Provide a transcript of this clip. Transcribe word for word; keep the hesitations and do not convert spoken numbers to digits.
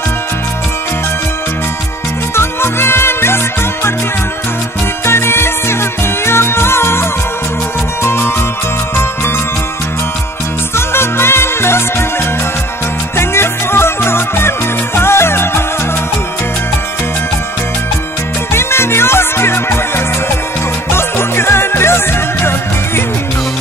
Dos mujeres compartiendo mi caricia, mi amor. Son dos penas que me matan en el fondo de mi alma. Dime Dios qué voy a hacer con dos mujeres y un camino.